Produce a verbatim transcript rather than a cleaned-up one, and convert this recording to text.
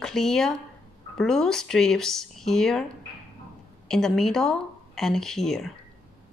Clear blue strips here, in the middle, and here.